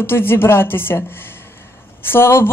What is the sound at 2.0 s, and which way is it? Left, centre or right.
Speech, left.